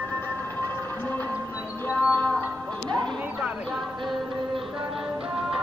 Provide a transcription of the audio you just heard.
वो घूम नहीं पा रही।